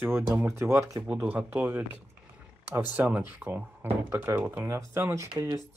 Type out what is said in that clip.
Сегодня в мультиварке буду готовить овсяночку. Вот такая вот у меня овсяночка есть.